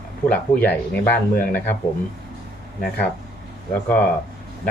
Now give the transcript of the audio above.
ผู้หลักผู้ใหญ่ในบ้านเมืองนะครับผม นะครับ แล้วก็